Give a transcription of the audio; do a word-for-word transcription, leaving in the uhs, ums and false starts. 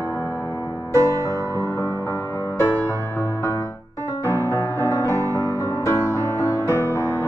(no speech)